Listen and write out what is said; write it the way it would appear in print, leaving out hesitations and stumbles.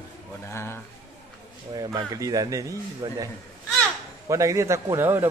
ဝဲမၤကလံၤသးန့ၣ်လံဘျီညါ, ပှၤနာ်က့သ့ၣ်တၢ်ကိၢ်နၤဧၢ ဒီ